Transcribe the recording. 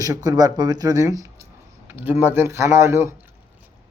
শুক্রবার পবিত্র দিন, জুম্মার দিন খানা হলো।